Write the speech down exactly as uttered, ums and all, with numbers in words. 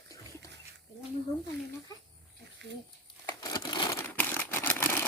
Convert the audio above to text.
เดี๋ยวเรามาลุ้นกันเลยนะคะ โอเค